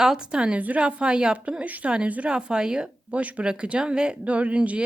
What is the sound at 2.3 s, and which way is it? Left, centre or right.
Speech, centre.